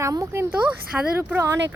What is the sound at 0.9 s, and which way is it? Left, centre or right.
Speech, centre.